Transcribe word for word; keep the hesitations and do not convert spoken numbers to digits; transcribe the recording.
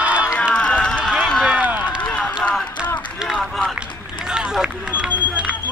Gegenwehr!